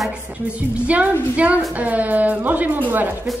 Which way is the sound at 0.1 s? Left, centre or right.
Centre.